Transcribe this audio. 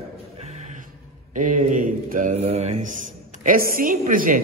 Eita, nós. É simples, gente.